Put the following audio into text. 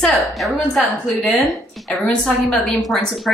So everyone's gotten clued in. Everyone's talking about the importance of